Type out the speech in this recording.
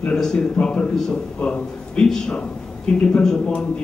Let us say the properties of wheat straw, it depends upon the